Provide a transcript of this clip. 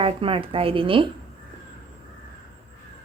Start ಮಾಡ್ತಾ ಇದ್ದೀನಿ.